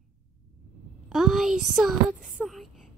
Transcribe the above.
I saw the sign.